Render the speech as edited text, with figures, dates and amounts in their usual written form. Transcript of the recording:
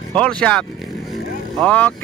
Whole shot. Okay.